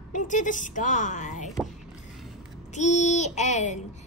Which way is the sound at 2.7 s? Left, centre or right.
Centre.